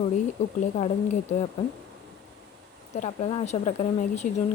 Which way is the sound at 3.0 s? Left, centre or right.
Left.